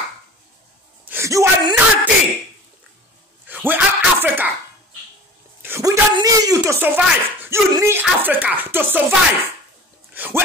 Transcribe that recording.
You are nothing without Africa. We don't need you to survive. You need Africa to survive.